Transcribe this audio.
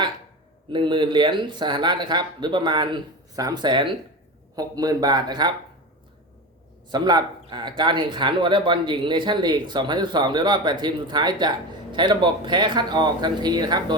10,000 เหรียญสหรัฐนะครับ หรือประมาณ 360,000 บาทนะครับ สำหรับการแข่งขันวอลเลย์บอลหญิงเนชั่นลีก 2012 ในรอบ 8 ทีมสุดท้ายจะใช้ระบบแพ้คัดออกทันทีนะครับโดย